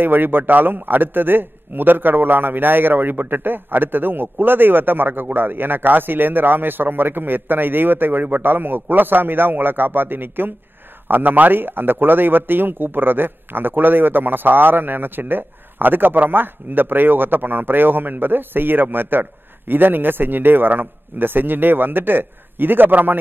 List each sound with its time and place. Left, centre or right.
0.0 s a man's voice: right